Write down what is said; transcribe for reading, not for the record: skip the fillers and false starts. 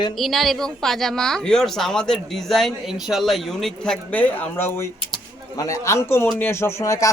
Inner এবং পাজামা। Viewers, আমাদের design ইনশাআল্লাহ ইউনিক থাকবে। আমরা ওই মানে আনকমন নিয়ে সবসময় কাজ।